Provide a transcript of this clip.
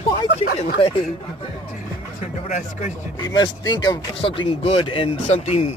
Why chicken leg? Don't ask questions. We must think of something good and something.